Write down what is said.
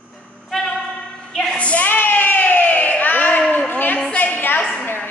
Tunnel. Yes. Yay! You can't say yes, Mary.